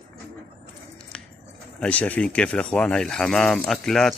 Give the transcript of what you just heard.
هاي شايفين كيف الاخوان، هاي الحمام أكلت.